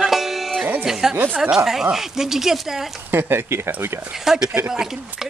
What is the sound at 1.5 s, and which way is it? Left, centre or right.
Speech, centre.